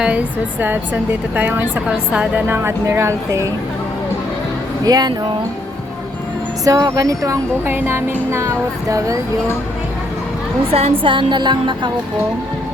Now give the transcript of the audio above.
Guys, what's up? So, dito tayo ngayon sa kalsada ng Admiralty. Yan, oh. So, ganito ang buhay namin na OFW. Kung saan-saan na lang nakaupo.